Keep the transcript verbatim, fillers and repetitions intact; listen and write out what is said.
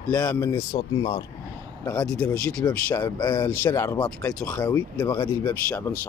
لا مني صوت النار. غادي دابا جيت لباب الشعب، آه، لشارع الرباط لقيته خاوي، دابا غادي لباب الشعب ان شاء.